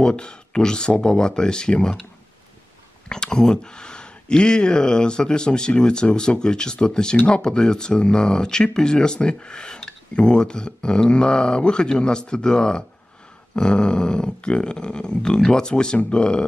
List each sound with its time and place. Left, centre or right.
0.0 s speech: centre
3.1 s speech: centre